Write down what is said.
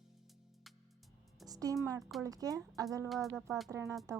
Steam ಮಾಡ್ಕೊಳ್ಳಿಕ್ಕೆ ಅಗಲವಾದ ಪಾತ್ರೆನ.